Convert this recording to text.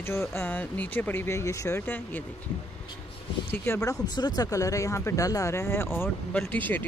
जो नीचे पड़ी हुई है ये शर्ट है, ये देखिए, ठीक है। और बड़ा खूबसूरत सा कलर है, यहाँ पे डल आ रहा है और मल्टी शेडेड।